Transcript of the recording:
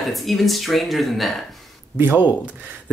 It's even stranger than that. Behold, the